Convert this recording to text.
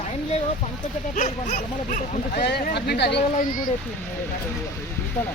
Line లేవు, పనికొచ్చేటట్లు. Line కూడా.